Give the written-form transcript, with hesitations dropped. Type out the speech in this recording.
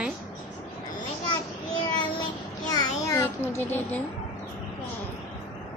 एक मुझे दे दें।